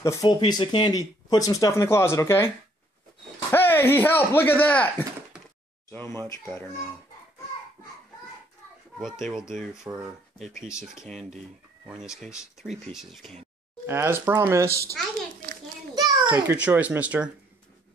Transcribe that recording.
The full piece of candy. Put some stuff in the closet, okay? Hey, he helped! Look at that! So much better now. What they will do for a piece of candy, or in this case, 3 pieces of candy. As promised. I get free candy. Take your choice, mister.